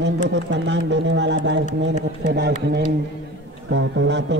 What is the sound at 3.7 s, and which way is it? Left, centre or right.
Speech, right.